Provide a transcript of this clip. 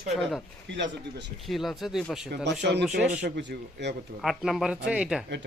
ছয় দাঁত। খিল আছে দুই পাশে। খিল আছে দুই পাশে। তাহলে বাচ্চাও নিতে পারবে, সর্বশেষ সব কিছু ইয়া করতে পারবে। 8 নাম্বার হচ্ছে এটা। এটা।